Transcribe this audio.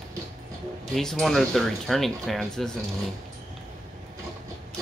He's one of the returning fans, isn't he?